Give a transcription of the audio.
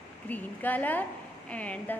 Green color and the